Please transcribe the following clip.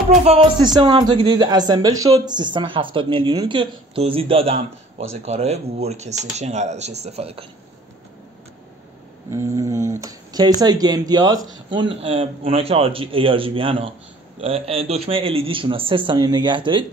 رفقا، سیستم هم که دیدید assemble شد. سیستم 70 میلیونی که توضیح دادم واسه کارهای workstation قرار ازش استفاده کنیم. Case های Gamdias، اونا که ARGB هن، دکمه LED شون رو 3 ثانیه نگه دارید.